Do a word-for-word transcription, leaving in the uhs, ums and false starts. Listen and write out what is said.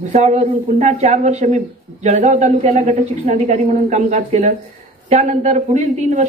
भुसावळवरून पुन्हा चार वर्ष मी जळगाव तालुक्याला गट शिक्षणाधिकारी म्हणून कामकाज केलं. त्यानंतर पुढील तीन वर्ष.